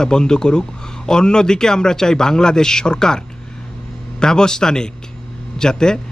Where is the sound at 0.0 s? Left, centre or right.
Centre.